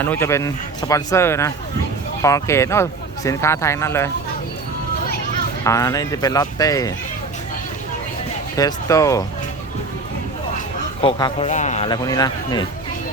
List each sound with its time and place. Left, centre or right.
0.0 s speech: centre
5.6 s speech: centre
8.5 s speech: centre
11.0 s speech: centre